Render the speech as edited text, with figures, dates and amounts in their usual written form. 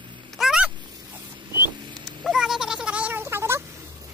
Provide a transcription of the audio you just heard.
वो आगे सेलिब्रेशन कर रहे हैं, ये उनकी फालतू।